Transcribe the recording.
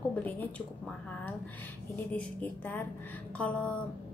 Aku belinya cukup mahal. Ini di sekitar kalau